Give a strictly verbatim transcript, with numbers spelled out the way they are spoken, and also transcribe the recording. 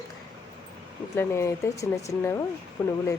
ఇట్లా నేనైతే చిన్న చిన్న పునుగులు.